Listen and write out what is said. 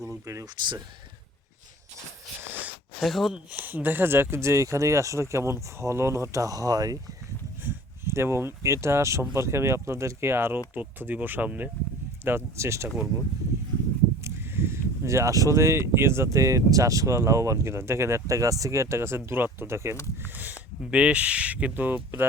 বেড়ে উঠছে। এখন দেখা যাক যে এখানে আসলে কেমন ফলনটা হয়, এবং এটা সম্পর্কে আমি আপনাদেরকে আরও তথ্য দিব, সামনে দেওয়ার চেষ্টা করব যে আসলে এ যাতে চাষ করা লাভবান কিনা। দেখেন একটা গাছ থেকে একটা গাছের দূরত্ব দেখেন বেশ কিন্তু প্রায়।